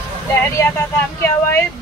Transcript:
लहरिया का काम किया हुआ है।